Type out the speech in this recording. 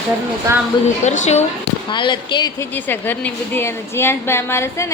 ઘરનું કામ બધું કરશું. હાલત કેવી થઈ ગઈ છે ઘરની બધી. અને જીયાંશભાઈ અમારે છે ને.